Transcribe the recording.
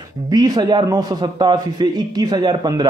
20,987 से 21,015।